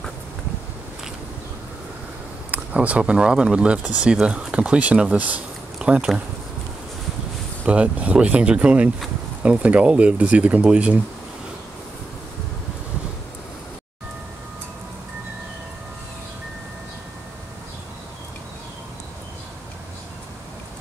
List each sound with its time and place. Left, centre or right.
2.5 s speech: centre
7.6 s speech: centre